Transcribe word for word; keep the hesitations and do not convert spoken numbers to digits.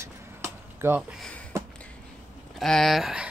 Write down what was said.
Got uh,